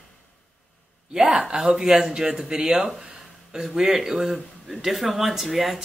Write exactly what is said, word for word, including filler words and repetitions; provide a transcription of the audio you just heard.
Yeah, I hope you guys enjoyed the video. It was weird. It was a different one to react